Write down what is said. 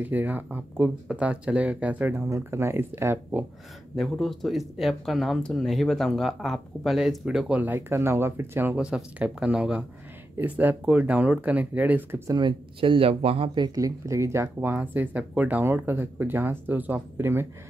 देखिएगा, आपको भी पता चलेगा कैसे डाउनलोड करना है इस ऐप को। देखो दोस्तों, इस ऐप का नाम तो नहीं बताऊंगा, आपको पहले इस वीडियो को लाइक करना होगा, फिर चैनल को सब्सक्राइब करना होगा। इस ऐप को डाउनलोड करने के लिए डिस्क्रिप्शन में चल जाओ, वहाँ पे एक लिंक मिलेगी, जाकर वहाँ से इस ऐप को डाउनलोड कर सकते हो, जहाँ से दोस्तों आप फ्री में।